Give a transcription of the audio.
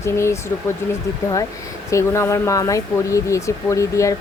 জিনিস, রূপোর জিনিস দিতে হয়, সেগুলো আমার মা আমায় পরিয়ে দিয়েছে। পরিয়ে দেওয়ার।